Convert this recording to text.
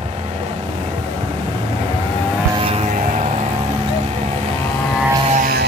(no speech)